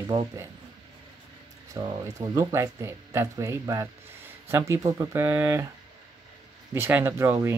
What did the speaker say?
Ballpen. So it will look like that way, but some people prefer this kind of drawing.